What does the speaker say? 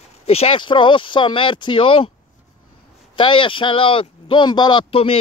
És extra hosszan, Merci, jó? Teljesen le a domb alatt.